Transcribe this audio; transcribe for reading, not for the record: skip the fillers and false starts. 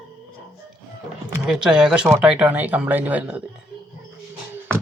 Heater ഏക ഷോർട്ടായിട്ടാണ് ഈ complaint വരുന്നത്.